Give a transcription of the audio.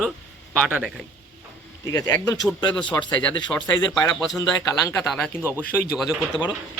পাটা দেখাই, ঠিক আছে, একদম ছোট্ট, একদম শর্ট সাইজ। যাদের শর্ট সাইজের পায়রা পছন্দ হয় কালাঙ্কা, তারা কিন্তু অবশ্যই যোগাযোগ করতে পারো।